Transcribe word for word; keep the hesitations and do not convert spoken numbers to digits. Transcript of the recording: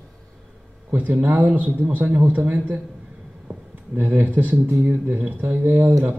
Cuestionado en los últimos años justamente desde este sentido, desde esta idea de la